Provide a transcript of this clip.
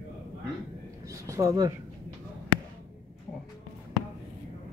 Susadır.